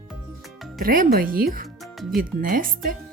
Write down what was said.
Треба їх віднести.